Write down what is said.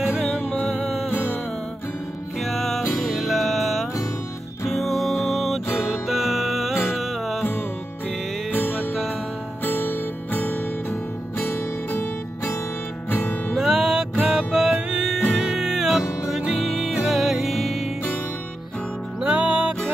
अरमां क्या मिला यूं जुदा होके बता। ना खबर अपनी रही ना।